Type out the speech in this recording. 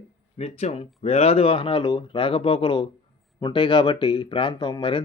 నిత్యం వేలాది వాహనాలు రాకపోకలు ఉంటాయి కాబట్టి ఈ ప్రాంతం మరింత.